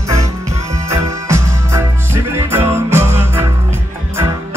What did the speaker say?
Sibbly dong dong.